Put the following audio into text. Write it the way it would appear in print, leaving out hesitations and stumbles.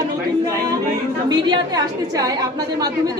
নতুনরা মিডিয়াতে আসতে চায়, আপনাদের মাধ্যমে।